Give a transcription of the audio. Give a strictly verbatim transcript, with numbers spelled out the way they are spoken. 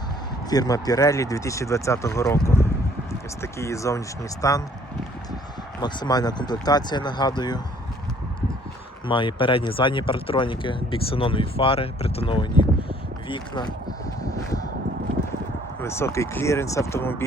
Фірма Pirelli дві тисячі двадцятого року. Ось такий її зовнішній стан. Максимальна комплектація, нагадую. Має передні, задні парктроніки, біксенонові фари, притоновані вікна, високий кліренс автомобіля.